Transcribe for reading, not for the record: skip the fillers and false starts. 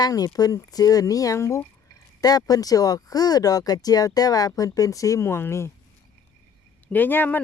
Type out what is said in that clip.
างนี่เพิ่นสิเอิ้นอิหยังบุ แต่เพิ่นสิออกคือดอกกระเจียว แต่ว่าเพิ่นเป็นสีม่วงนี่ เดี๋ยวยามมัน